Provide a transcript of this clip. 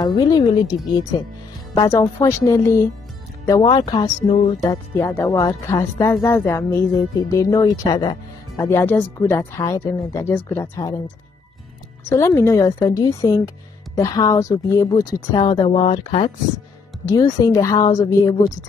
Really, really deviating. But unfortunately, the wildcards know that they are the wildcards. That's the amazing thing. They know each other, but they are just good at hiding it. They're just good at hiding it. So let me know your thought. Do you think the house will be able to tell the wildcards? Do you think the house will be able to